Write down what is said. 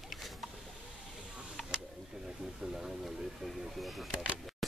Aber Enkel hat nicht so lange überlebt, weil sie.